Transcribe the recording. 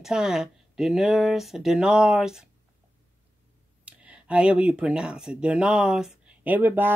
Time, Dinars, however you pronounce it, dinars. Everybody.